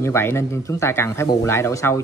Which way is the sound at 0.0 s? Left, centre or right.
Centre.